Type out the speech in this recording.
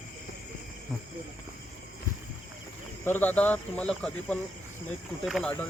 तर दादा, तुम्हाला कधी पण स्नेक कुठे पण आढळला.